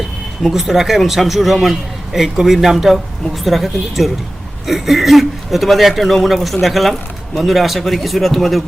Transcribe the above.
মুখস্থ রাখা এবং শামসুর রহমান এই কবির নামটাও মুখস্থ রাখা কিন্তু জরুরি। তো তোমাদের একটা নমুনা প্রশ্ন দেখালাম বন্ধুরা, আশা করি কিছুটা তোমাদের।